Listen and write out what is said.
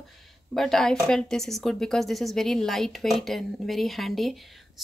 But I felt this is good because this is very lightweight and very handy.